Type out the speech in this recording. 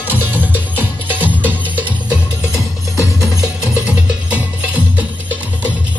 (no speech)